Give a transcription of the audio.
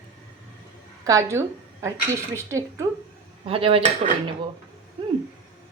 কাজু আর কিশমিশটা একটু ভাজা ভাজা করে নেব।